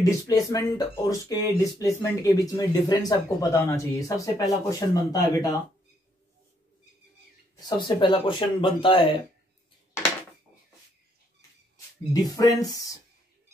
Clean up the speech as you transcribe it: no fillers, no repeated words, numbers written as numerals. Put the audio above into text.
Displacement और उसके displacement के बीच में डिफरेंस आपको पता होना चाहिए। सबसे पहला क्वेश्चन बनता है बेटा, सबसे पहला क्वेश्चन बनता है डिफरेंस।